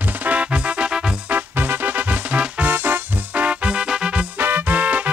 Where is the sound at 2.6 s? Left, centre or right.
Right.